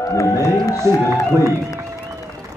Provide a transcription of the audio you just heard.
Remain seated, please.